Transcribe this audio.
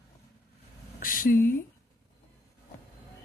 Xi.